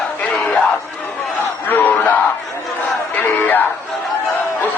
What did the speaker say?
Ilias Luna Ilias.